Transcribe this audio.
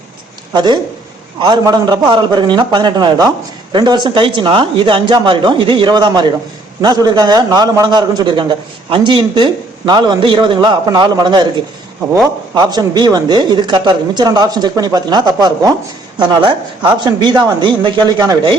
அது 6 மடங்குன்றப்போ 6ஆல் பெருக்குனீங்கன்னா 18 ஆகிடும். 2 வருஷம் கழிச்சுன்னா இது 5ஆ மாறிடும், இது 20ஆ மாறிடும். என்ன சொல்லியிருக்காங்க? 4 மடங்கா இருக்குன்னு சொல்லியிருக்காங்க. 5 இன்ட்டு 4 வந்து 20ங்களா? அப்போ 4 மடங்கா இருக்கு. அப்போது ஆப்ஷன் பி வந்து இது கரெக்டாக இருக்குது. மிச்சம் ரெண்டு ஆப்ஷன் செக் பண்ணி பார்த்தீங்கன்னா தப்பாக இருக்கும். அதனால ஆப்ஷன் பி தான் வந்து இந்த கேள்விக்கான விடை.